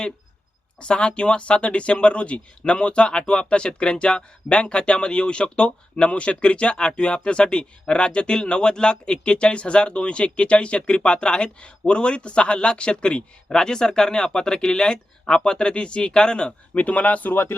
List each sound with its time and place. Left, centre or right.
0.8 s speech: left
16.7 s speech: left